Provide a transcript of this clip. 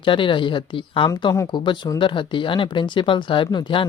વિચારી રહી હતી. આમ તો હું ખૂબ જ સુંદર હતી અને પ્રિન્સિપાલ સાહેબનું ધ્યાન.